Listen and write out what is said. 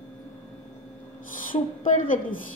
Súper delicioso.